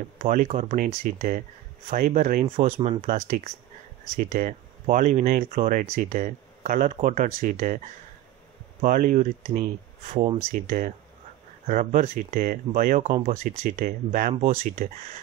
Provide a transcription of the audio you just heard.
Polycarbonate sheet, fibre reinforcement plastic sheet, polyvinyl chloride sheet, colour coated sheet, polyurethane foam sheet, rubber sheet, biocomposite sheet, bamboo sheet.